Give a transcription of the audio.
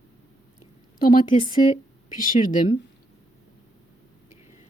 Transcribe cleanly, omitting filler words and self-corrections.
Domatesi pişirdim.